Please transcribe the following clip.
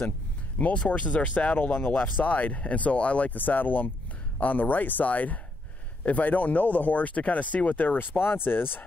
And most horses are saddled on the left side, and so I like to saddle them on the right side if I don't know the horse, to kind of see what their response is.